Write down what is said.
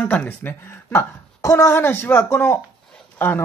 巻ですね。まあ、この話は、この、